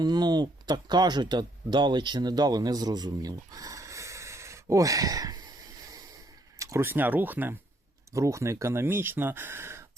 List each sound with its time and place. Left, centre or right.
0.0 s speech: right
6.6 s a sound: right
6.8 s speech: right
8.1 s speech: right